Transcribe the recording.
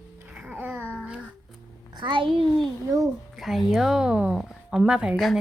가요. 가요. 가요. 엄마 발견했.